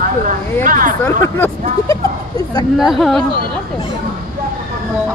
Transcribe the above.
Ella que solo los pies. No.